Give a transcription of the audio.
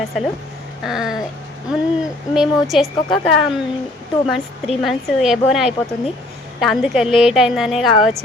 అసలు. మేము చేసుకోక ఒక 2 months 3 months ఎబోనే అయిపోతుంది. అందుకే లేట్ అయిందనే కావచ్చు.